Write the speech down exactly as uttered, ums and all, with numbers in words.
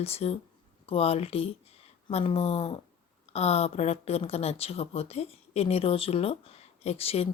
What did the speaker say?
Quality, మనము ఆ product కనుక నచ్చకపోతే ఎన్ని రోజుల్లో ఎక్స్చేంజ్.